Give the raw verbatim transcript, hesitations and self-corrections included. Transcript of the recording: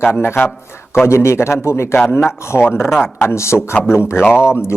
กันนะครับ ก็ยินดีกับท่านผู้อำนวยการนครราชอันสุขครับลุงพร้อมอยู่